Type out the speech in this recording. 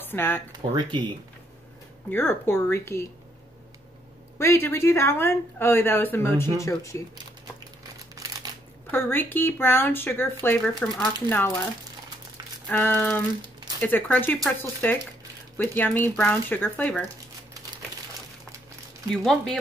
Snack. Poriki. You're a Poriki. Wait, did we do that one? Oh, that was the Mochi Chochi. Poriki brown sugar flavor from Okinawa. It's a crunchy pretzel stick with yummy brown sugar flavor. You won't be